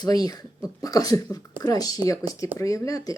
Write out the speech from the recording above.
Своїх, от показую, кращі якості проявляти.